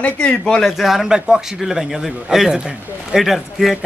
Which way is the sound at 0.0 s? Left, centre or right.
Left.